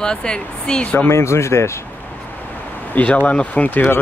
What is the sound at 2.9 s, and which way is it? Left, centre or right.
Speech, left.